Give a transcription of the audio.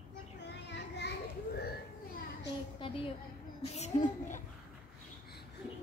Tadi yuk.